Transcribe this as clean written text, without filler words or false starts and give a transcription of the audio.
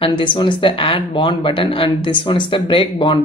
And this one is the add bond button, and this one is the break bond.